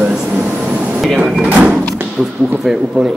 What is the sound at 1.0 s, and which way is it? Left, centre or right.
Speech, centre.